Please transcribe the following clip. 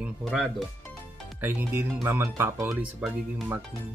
Hurado ay hindi rin naman papahuli sa pagiging.